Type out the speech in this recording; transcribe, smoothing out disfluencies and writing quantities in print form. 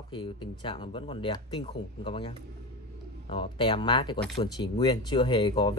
Thì tình trạng vẫn còn đẹp kinh khủng các bác nhá. Đó, tem mác thì còn chuẩn chỉ nguyên, chưa hề có.